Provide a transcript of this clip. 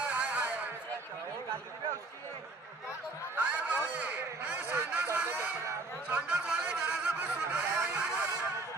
सांडस वाले जरा सा कुछ सुन रहे हैं?